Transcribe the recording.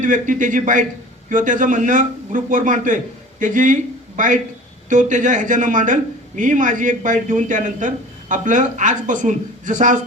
व्यक्ती त्याची बाईट किंवा त्याचं म्हणणं ग्रुपवर मांडतोय, त्याची बाईट तो त्याच्या ह्याच्यानं मांडल. मी माझी एक बाईट देऊन त्यानंतर आपलं आजपासून जसं आज.